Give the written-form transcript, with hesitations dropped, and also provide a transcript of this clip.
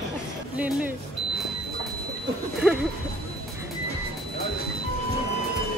Lili.